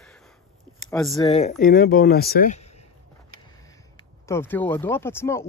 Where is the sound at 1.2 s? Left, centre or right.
Centre.